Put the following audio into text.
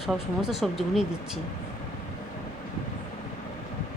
সমস্ত সবজিগুলোই দিচ্ছি।